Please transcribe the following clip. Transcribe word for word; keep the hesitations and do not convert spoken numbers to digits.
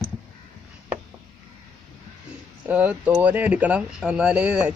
തോനെ എടുക്കണം, എന്നാലേ.